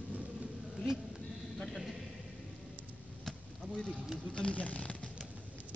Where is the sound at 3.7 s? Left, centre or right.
Left.